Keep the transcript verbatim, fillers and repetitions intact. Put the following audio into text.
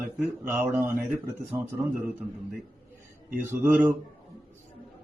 రావడం అనేది ప్రతి సంవత్సరం జరుగుతుంటుంది. ఈ సుదూరు.